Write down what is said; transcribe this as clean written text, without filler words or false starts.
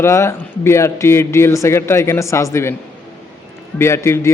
BRT DL সেকেটটা এখানে search দিবেন। BRT.